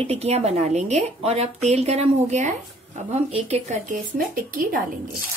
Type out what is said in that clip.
टिक्कियां बना लेंगे। और अब तेल गरम हो गया है, अब हम एक एक करके इसमें टिक्की डालेंगे।